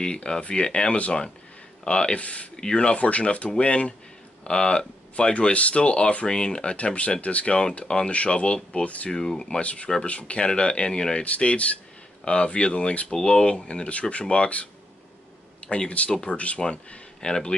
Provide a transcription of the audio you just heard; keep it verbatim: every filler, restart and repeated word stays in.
Uh, via Amazon. Uh, if you're not fortunate enough to win, uh, FiveJoy is still offering a ten percent discount on the shovel, both to my subscribers from Canada and the United States, uh, via the links below in the description box, and you can still purchase one. And I believe